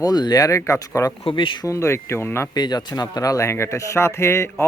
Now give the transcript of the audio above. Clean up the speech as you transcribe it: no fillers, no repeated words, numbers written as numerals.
লেয়ারের কাজ করা খুবই সুন্দর একটি ওড়না পেয়ে যাচ্ছেন আপনারা লেহেঙ্গাটার সাথে।